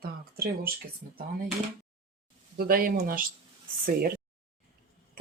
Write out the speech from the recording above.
Так, 3 ложки сметани є. Додаємо наш сир.